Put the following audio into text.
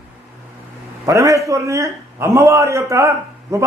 పరమేశ్వరుని అమ్మవారి యొక్క కృప.